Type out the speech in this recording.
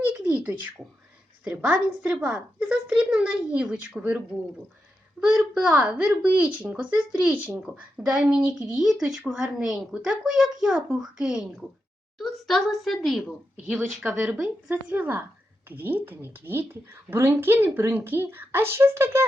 Квіточку. Стрибав він, стрибав і застрибнув на гілочку вербову. Верба, вербиченько, сестриченько, дай мені квіточку гарненьку, таку, як я, пухкеньку. Тут сталося диво, гілочка верби зацвіла. Квіти не квіти, бруньки не бруньки, а щось таке.